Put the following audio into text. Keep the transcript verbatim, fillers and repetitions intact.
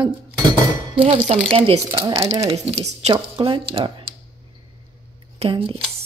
We have some candies. Oh, I don't know if this chocolate or candies.